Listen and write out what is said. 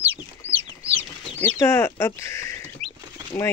Это от моей.